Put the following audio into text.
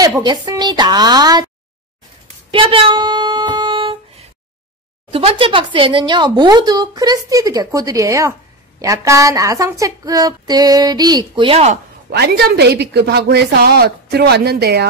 해보겠습니다. 뾰뿅! 두 번째 박스에는요, 모두 크레스티드 게코들이에요. 약간 아성체급들이 있고요. 완전 베이비급하고 해서 들어왔는데요.